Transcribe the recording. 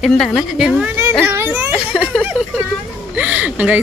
എന്താണ് ഗൈസ്?